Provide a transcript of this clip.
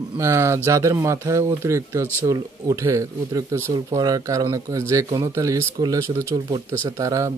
যাদের মাথায় অতিরিক্ত চুল উঠে, অতিরিক্ত চুল পড়ার কারণে যে কোনো তেল ইউজ করলে শুধু চুল পড়তেছে, তারা